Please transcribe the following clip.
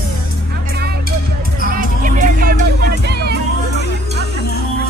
Okay. Give me the camera. You want to dance?